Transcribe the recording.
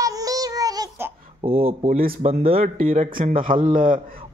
ಓ, police ಬಂದು ಟೀರೆಕ್ಸಿಂದ ಹಲ್ಲು.